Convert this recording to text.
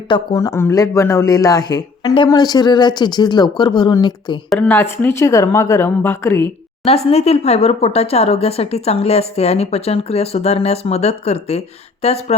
टाकून ऑमलेट बनवलेलं आहे. अंड्यामुळे शरीराची झीज लवकर भरून निघते. तर नाचणीची गरमागरम भाकरी. नाचणीतील फायबर पोटाच्या आरोग्यासाठी चांगले असते आणि पचनक्रिया सुधारण्यास मदत करते. त्याचप्रमाणे.